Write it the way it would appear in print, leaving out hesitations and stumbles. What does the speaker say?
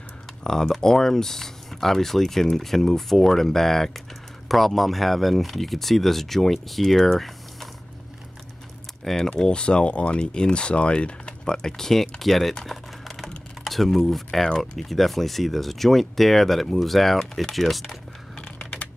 The arms obviously can move forward and back. Problem I'm having, you can see this joint here and also on the inside, but I can't get it to move out. You can definitely see there's a joint there that it moves out. It just